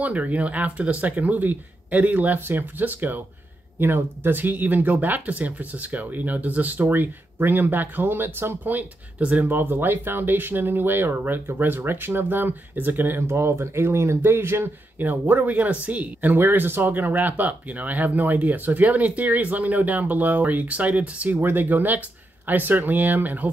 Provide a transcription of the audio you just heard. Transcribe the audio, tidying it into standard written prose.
Wonder, you know, after the second movie, Eddie left San Francisco. You know, does he even go back to San Francisco? You know, does the story bring him back home at some point? Does it involve the Life Foundation in any way, or a resurrection of them? Is it going to involve an alien invasion? You know, what are we going to see? And where is this all going to wrap up? You know, I have no idea. So if you have any theories, let me know down below. Are you excited to see where they go next? I certainly am, and hopefully